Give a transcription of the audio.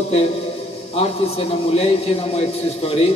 Τότε άρχισε να μου λέει και να μου εξιστορεί.